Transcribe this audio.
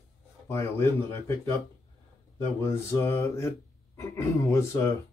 Violin that I picked up that was it was